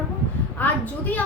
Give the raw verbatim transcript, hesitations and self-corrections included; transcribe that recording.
আর যদি।